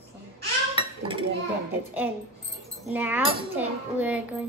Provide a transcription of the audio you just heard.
It's in. Now we're going.